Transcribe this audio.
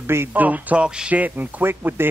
Be do talk shit and quick with the.